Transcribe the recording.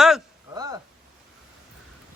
เออ